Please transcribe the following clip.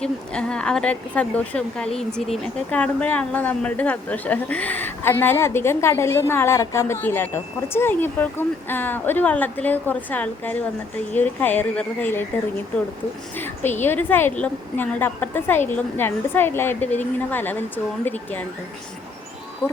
അവരുടെ സന്തോഷവും കളിയും ചിരിയും ഒക്കെ കാണുമ്പോഴാണല്ലോ നമ്മളുടെ സന്തോഷം. എന്നാലും അധികം കടലിലൊന്നും ആളെ ഇറക്കാൻ പറ്റിയില്ല കേട്ടോ. കുറച്ച് കഴിഞ്ഞപ്പോഴേക്കും ഒരു വള്ളത്തിൽ കുറച്ച് ആൾക്കാർ വന്നിട്ട് ഈ ഒരു കയർ ഇവരുടെ കയ്യിലായിട്ട് എറിഞ്ഞിട്ട് കൊടുത്തു. അപ്പോൾ ഈ ഒരു സൈഡിലും ഞങ്ങളുടെ അപ്പുറത്തെ സൈഡിലും രണ്ട് സൈഡിലായിട്ട് ഇവരിങ്ങനെ വല വലിച്ചുകൊണ്ടിരിക്കുകയാണ് കേട്ടോ.